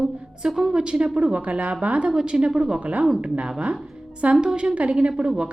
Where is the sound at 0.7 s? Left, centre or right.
Right.